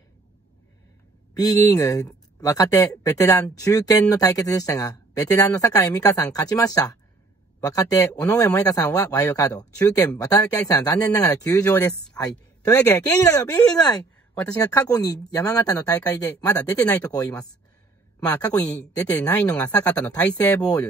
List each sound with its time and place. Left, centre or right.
1.3 s speech: centre